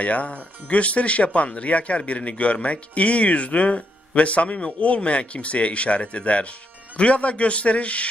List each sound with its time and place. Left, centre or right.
0.0 s speech: left
4.6 s speech: left
4.8 s speech: left